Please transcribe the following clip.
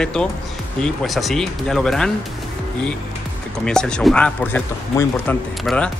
Y pues así, ya lo verán. Y que comience el show. Ah, por cierto, muy importante, ¿verdad?